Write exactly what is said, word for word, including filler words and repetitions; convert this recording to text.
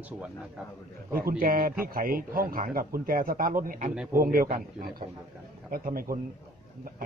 ส่วนนะครับ คือกุญแจที่ไขห้องขังกับกุญแจสตาร์ทรถนี่อัน อยู่ใน พวงเดียวกัน อยู่ในพวงเดียวกันครับ แล้วทำไมคน